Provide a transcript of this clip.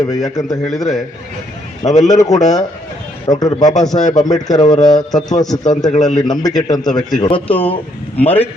ಯಾಕಂತ ಹೇಳಿದರೆ, ನಾವೆಲ್ಲರೂ ಕೂಡ ಡಾಕ್ಟರ್ ಬಾಬಾ ಸಾಹೇಬ್ ಅಂಬೇಡ್ಕರ್ ಅವರ ತತ್ವ ಸಿದ್ಧಾಂತಗಳಲ್ಲಿ ನಂಬಿಕೆ ಇಟ್ಟಂಥ ವ್ಯಕ್ತಿಗಳು. ಮತ್ತು.